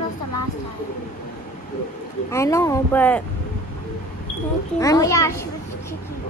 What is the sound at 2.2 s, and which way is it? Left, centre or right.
Speech, centre.